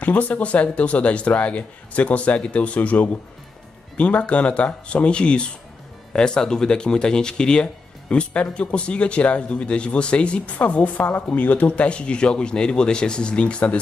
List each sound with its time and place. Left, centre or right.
0.0 s speech: left